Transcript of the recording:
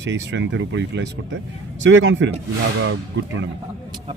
সেই স্ট্রেংথের উপর ইউটিলাইজ করতে। So we are confident we'll have a good tournament.